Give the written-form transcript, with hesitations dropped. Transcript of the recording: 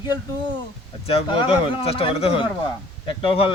গেলটু। আচ্ছা, দেখুন, চেষ্টা করে দেখুন। একটাও ভালো।